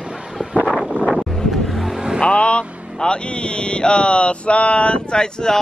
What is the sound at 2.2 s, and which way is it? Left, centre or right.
Vehicle, left.